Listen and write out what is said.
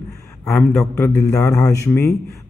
I am Dr. Dildar Hashmi.